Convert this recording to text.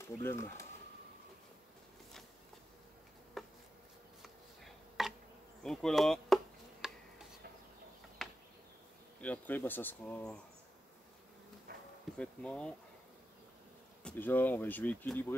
Problème. Donc voilà. Et après, bah, ça sera traitement. Déjà, je vais équilibrer.